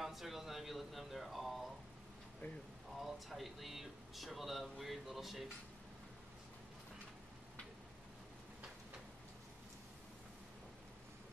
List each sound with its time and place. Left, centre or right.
0.0 s speech: centre
2.4 s speech: left
3.0 s speech: centre